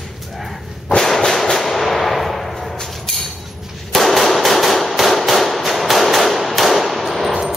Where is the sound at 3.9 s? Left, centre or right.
Centre.